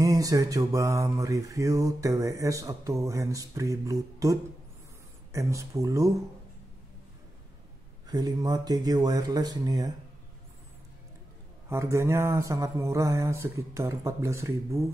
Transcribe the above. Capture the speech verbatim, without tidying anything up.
Ini saya coba mereview T W S atau handsfree Bluetooth M sepuluh V lima T G wireless ini ya. Harganya sangat murah ya, sekitar empat belas ribu.